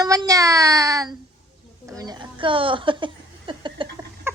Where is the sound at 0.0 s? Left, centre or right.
Centre.